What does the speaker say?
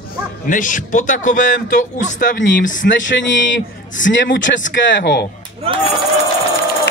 Než po takovémto ústavním snešení sněmu českého.